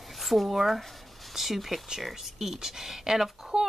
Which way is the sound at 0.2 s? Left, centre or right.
Centre.